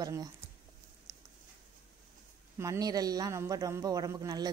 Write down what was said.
பாருங்கள், மண்ணீரல்லாம் ரொம்ப ரொம்ப உடம்புக்கு நல்லது.